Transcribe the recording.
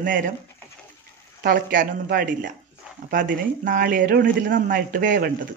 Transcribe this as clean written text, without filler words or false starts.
നേരം തിളയ്ക്കാനൊന്നും പാടില്ല. അപ്പം അതിന് നാളികേരമാണ് ഇതിൽ നന്നായിട്ട് വേവേണ്ടത്.